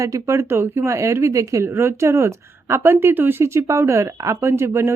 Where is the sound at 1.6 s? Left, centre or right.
Right.